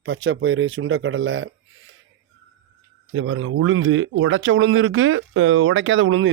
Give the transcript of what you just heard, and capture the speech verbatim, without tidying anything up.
பச்சை பயிறு, சுண்டக்கடலை. இது பாருங்கள், உளுந்து, உடைச்ச உளுந்து இருக்குது, உடைக்காத உளுந்து.